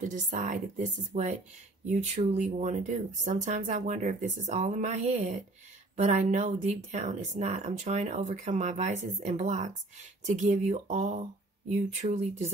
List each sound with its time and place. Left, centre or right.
0.1 s speech: right